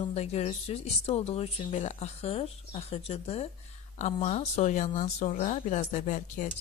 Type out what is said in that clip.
Bunu da görürsünüz, isti olduğu üçün belə axır, axıcıdır. Amma soyuyandan sonra biraz da bərkiyəcək.